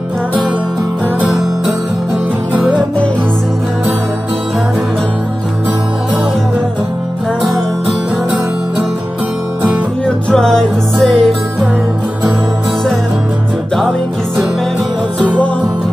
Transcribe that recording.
I think you're amazing. You try to save me, trying to myself. So darling, kiss your many also one.